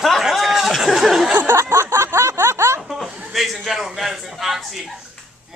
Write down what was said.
Ladies and gentlemen, that is an oxy.